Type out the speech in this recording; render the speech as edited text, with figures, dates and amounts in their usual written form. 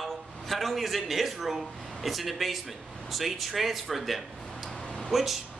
Not only is it in his room, it's in the basement. So he transferred them, which